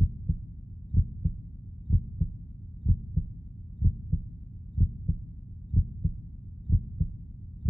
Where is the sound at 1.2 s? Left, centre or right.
Centre.